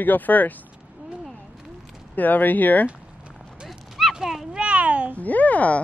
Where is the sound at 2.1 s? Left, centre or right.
Left.